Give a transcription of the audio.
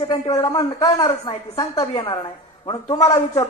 पॅन्टीवाल्याला कळणारच नाही, ती सांगता बी येणार नाही. म्हणून तुम्हाला विचार.